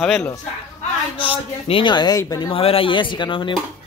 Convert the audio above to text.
A verlo. Ay, no, Jessica. Niño, ey, venimos a ver a Jessica, no venimos.